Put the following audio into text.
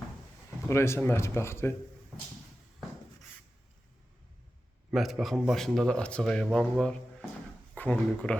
Bura isə mətbəxdir. Mətbəxin başında da açıq eyvan var. Kombi quraşdırılıb.